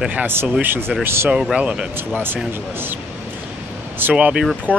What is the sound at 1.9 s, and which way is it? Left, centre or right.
Speech, right.